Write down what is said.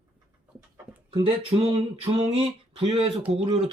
근데 주몽이 부여에서 고구려로.